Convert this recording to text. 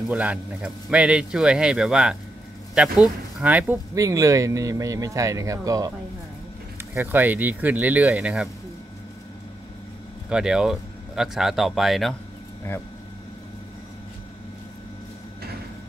โบราณนะครับ ไม่ได้ช่วยให้แบบว่า จับปุ๊บหายปุ๊บวิ่งเลยนี่ไม่ใช่นะครับ ก็ ค่อยๆดีขึ้นเรื่อยๆนะครับ ก็เดี๋ยวรักษาต่อไปเนาะนะครับ